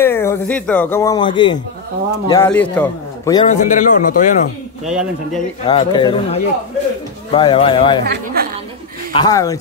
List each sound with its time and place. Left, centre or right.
0.0 s a man's voice: centre; by 4.4 s left
4.8 s a man's voice: centre
5.7 s speech: centre
8.0 s a woman's voice: right
9.1 s speech: centre